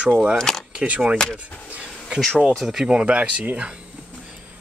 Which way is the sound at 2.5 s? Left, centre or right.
Centre.